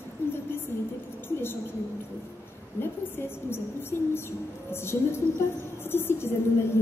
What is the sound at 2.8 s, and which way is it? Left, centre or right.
A woman's voice, left.